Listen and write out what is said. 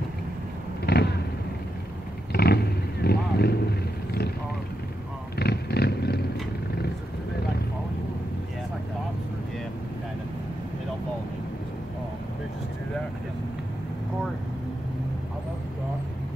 So do they like follow you? Or is Yeah. This like cops or? Yeah, kinda. They don't follow me. Oh, they just do that? Yeah. Corey, I love you, dog.